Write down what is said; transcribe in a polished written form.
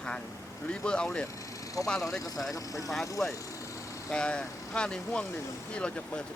ผ่าน River Outlet เพราะบ้านเราได้กระแสกับไฟฟ้าด้วย แต่ถ้าในห้วงหนึ่งที่เราจะเปิด